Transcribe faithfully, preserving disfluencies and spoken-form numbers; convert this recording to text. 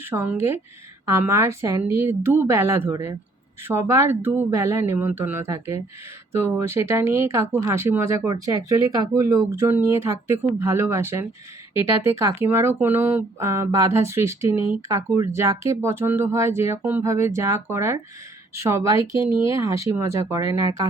সঙ্গে আমার স্যান্ডির দুবেলা ধরে সবার দুবেলা নেমন্তন্ন থাকে। তো সেটা নিয়েই কাকু হাসি মজা করছে। অ্যাকচুয়ালি কাকু লোকজন নিয়ে থাকতে খুব ভালোবাসেন, এটাতে কাকিমারও কোনো বাধা সৃষ্টি নেই। কাকুর যাকে পছন্দ হয় যেরকমভাবে যা করার সবাইকে নিয়ে হাসি মজা করেন। আর।